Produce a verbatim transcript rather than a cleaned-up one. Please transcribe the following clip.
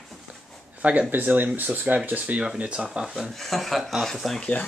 If I get a bazillion subscribers just for you having your top off, then I'll have to thank you.